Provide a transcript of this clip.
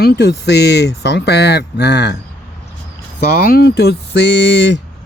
2.428นะ2.4